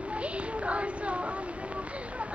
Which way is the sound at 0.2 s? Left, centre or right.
Right.